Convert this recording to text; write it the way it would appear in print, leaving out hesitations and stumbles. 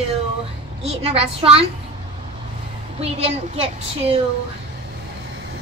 Eat in a restaurant. We didn't get to